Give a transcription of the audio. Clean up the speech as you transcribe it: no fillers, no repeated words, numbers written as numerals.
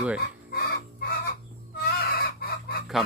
ด้วย ครับ